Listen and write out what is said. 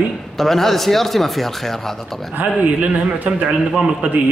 طبعا هذه سيارتي ما فيها الخيار هذا طبعا. هذه لأنها معتمدة على النظام القديم.